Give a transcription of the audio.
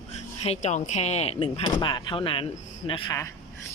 ให้จองแค่ 1,000 บาทเท่านั้นนะคะ